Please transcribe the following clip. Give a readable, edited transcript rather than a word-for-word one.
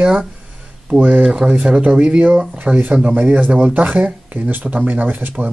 Pues realizaré otro vídeo realizando medidas de voltaje, que en esto también a veces podemos.